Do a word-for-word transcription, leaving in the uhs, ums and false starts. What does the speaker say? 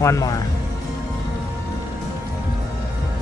One more.